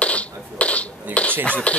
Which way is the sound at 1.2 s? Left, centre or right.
Left.